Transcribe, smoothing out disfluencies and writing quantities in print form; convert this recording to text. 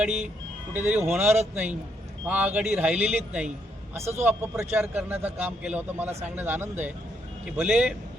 आघाडी कुठेतरी होणारच नाही, महाआघाडी राहिलेलीच नाही, असा जो अपप्रचार करण्याचा काम केलं होतं. मला सांगण्यात आनंद आहे की भले.